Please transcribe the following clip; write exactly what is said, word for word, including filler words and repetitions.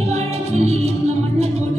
வாழச் சொல்லி இந்த மண்ணை.